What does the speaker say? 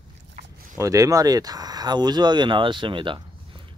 네 마리 다 우수하게 나왔습니다.